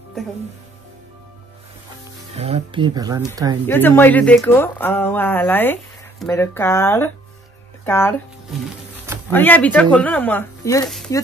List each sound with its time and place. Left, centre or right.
2.3 s speech: right
3.6 s speech: centre
9.3 s speech: centre